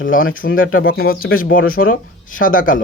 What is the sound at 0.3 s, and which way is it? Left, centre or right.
Speech, left.